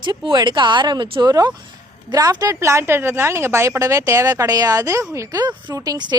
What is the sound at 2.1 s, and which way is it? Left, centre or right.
Speech, right.